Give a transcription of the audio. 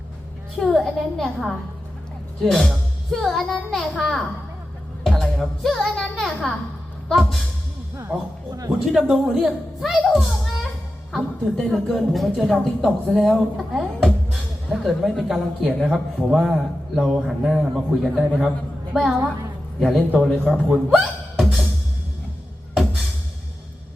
ชื่ออันนั้นเนี่ยค่ะ ชื่ออะไรครับ ชื่ออันนั้นเนี่ยค่ะ อะไรครับ ชื่ออันนั้นเนี่ยค่ะต้อง อ๋อคุณชื่อดำดงเหรอเนี่ย ใช่ถูกไง ผมตื่นเต้นเหลือเกิน ผมมาเจอดาว TikTok ซะแล้ว เอ๊ะ ถ้าเกิดไม่เป็นการรังเกียจนะครับ ผมว่าเราหันหน้ามาคุยกันได้ไหมครับ ไม่เอาอะ อย่าเล่นตัวเลยครับคุณ